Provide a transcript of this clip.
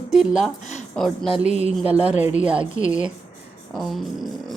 ಗೊತ್ತಿಲ್ಲ. ಒಟ್ಟಿನಲ್ಲಿ ಹಿಂಗೆಲ್ಲ ರೆಡಿಯಾಗಿ.